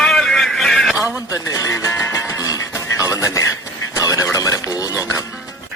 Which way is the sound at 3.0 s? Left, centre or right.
Left.